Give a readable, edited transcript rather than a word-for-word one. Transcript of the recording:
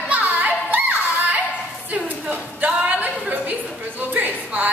Fly, fly! Soon those darling ruby slippers will grace my